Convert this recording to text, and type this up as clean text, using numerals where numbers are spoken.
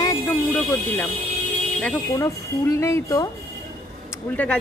একদম মুড়ো করে দিলাম। দেখো কোনো ফুল নেই তো, উল্টে গাছ।